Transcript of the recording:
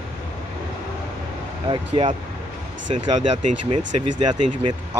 Aqui é a central de atendimento, serviço de atendimento.